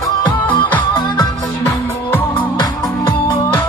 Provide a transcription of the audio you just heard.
默默的寂寞。